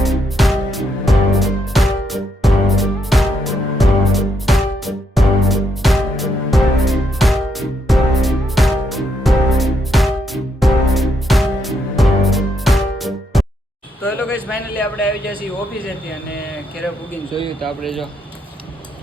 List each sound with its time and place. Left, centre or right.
0.0 s music: centre
14.2 s a sound: centre
17.7 s speech: centre